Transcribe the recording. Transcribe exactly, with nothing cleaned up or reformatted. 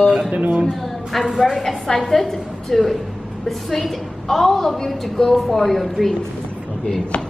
Afternoon. I'm very excited to persuade all of you to go for your dreams. Okay.